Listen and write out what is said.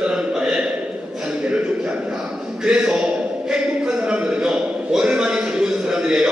사람과의 관계를 좋게 합니다. 그래서 행복한 사람들은요, 뭐를 많이 가지고 있는 사람들이에요?